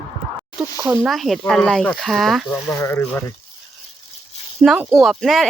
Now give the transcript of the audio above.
ทุกคนว่าเห็ดอะไรคะ Se on vähän eri väri. น้องอวบแน่